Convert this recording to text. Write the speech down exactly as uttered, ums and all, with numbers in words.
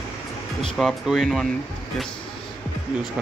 इसको आप to in one के यूज़ कर।